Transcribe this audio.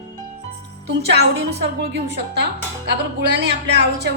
तुमच्या आवडीनुसार गुळ घेऊ शकता, का बरं गुळाने आपल्या आळूच्या.